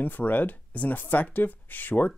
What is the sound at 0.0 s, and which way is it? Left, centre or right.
Speech, left.